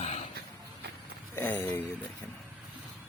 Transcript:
এই যে দেখেন।